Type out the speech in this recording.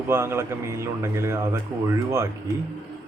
ഭാഗങ്ങളൊക്കെ മീനിലുണ്ടെങ്കിൽ അതൊക്കെ ഒഴിവാക്കി.